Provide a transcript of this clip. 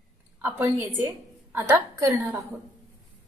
आपण याचे आता करणार आहोत.